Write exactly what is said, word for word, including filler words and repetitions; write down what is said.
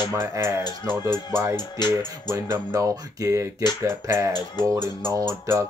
My ass, no, that's right there. When them no get get that pass, rolling on duck.